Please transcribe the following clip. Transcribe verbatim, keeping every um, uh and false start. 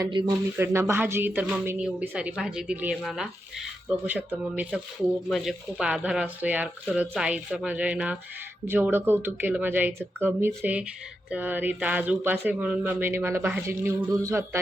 आणली मम्मीकडनं भाजी, तर मम्मीने एवढी सारी भाजी दिली आहे मला. बघू शकता, मम्मीचा खूप म्हणजे खूप आधार असतो यार खरंच. आईचं माझ्या आहे ना, जेवढं कौतुक केलं माझ्या आईचं कमीच आहे. तर इथं आज उपास आहे म्हणून मम्मीने मला भाजी निवडून स्वतः.